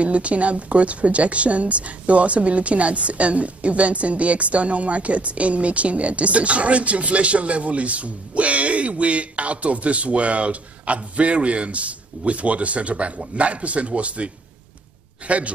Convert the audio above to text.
Looking at growth projections. They'll also be looking at events in the external markets in making their decisions. The current inflation level is way, way out of this world, at variance with what the central bank wanted. 9% was the headroom.